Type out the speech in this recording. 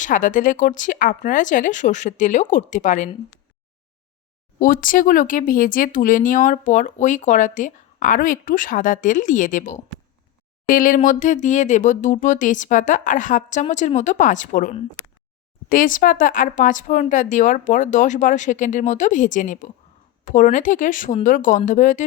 সাদা তেলে করছি, আপনারা চাইলে সর্ষের তেলেও করতে পারেন। উচ্ছেগুলোকে ভেজে তুলে নেওয়ার পর ওই কড়াতে আরও একটু সাদা তেল দিয়ে দেব। তেলের মধ্যে দিয়ে দেব দুটো তেজপাতা আর হাফ চামচের মতো পাঁচ ফোড়ন। তেজপাতা আর পাঁচ ফোড়নটা দেওয়ার পর 10-12 সেকেন্ডের মতো ভেজে নেব। ফোড়নে থেকে সুন্দর গন্ধ বেরোতে।